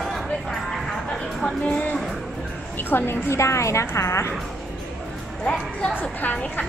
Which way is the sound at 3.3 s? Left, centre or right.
Left.